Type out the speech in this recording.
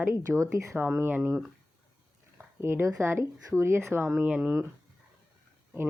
జ్యోతి స్వామి అని, ఏడోసారి సూర్యస్వామి అని.